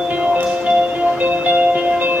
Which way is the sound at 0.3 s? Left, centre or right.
Right.